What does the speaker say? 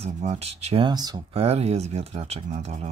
Zobaczcie, super, jest wiatraczek na dole.